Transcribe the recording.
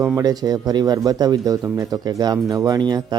મળે છે એ ફરીવાર બતાવી દઉં તમને. તો કે ગામ નવાણિયા.